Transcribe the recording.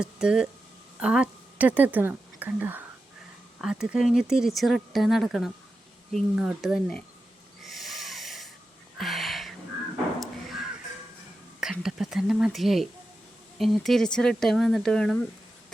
ആ അറ്റത്തെത്തണം കണ്ടോ. അത് കഴിഞ്ഞ് തിരിച്ച് റിട്ടേൺ നടക്കണം ഇങ്ങോട്ട് തന്നെ. കണ്ടപ്പോൾ തന്നെ മതിയായി. ഇനി തിരിച്ച് റിട്ടേൺ വന്നിട്ട് വേണം.